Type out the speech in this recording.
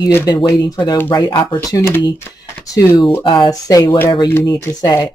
You have been waiting for the right opportunity to say whatever you need to say.